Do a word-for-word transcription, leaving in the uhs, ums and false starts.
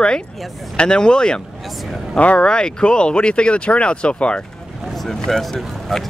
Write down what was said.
Right? Yes. And then William. Yes. All right, cool. What do you think of the turnout so far? It's impressive. I'll